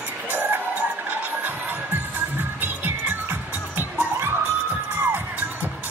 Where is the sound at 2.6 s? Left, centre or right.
Right.